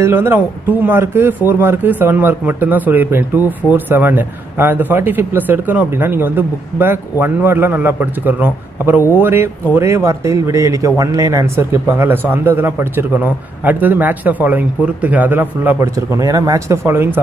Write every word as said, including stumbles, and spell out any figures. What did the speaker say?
இதில் வந்து நான் two mark four mark seven mark மட்டும்தான் சொல்லியிருப்பேன். Two four seven. இந்த forty five plus எடுக்கணும் அப்படின்னா நீங்கள் வந்து book back one வேர்ட்லாம் நல்லா படிச்சுக்கிறணும். அப்புறம் ஒரே ஒரே வார்த்தையில் விடையளிக்க one line answer கேட்பாங்கல்ல, so அந்த இதெல்லாம் படிச்சிருக்கணும். அடுத்தது match the following பொறுத்துக, அதெல்லாம் ஃபுல்லாக படிச்சிருக்கணும். ஏன்னா match the following.